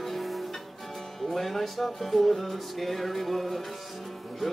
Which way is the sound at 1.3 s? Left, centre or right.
Centre.